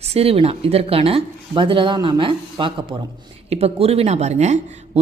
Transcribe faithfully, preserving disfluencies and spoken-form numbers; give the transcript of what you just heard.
சிறுவினா, இதற்கான பதிலை தான் நாம் பார்க்க போகிறோம். இப்போ குருவினா பாருங்கள்.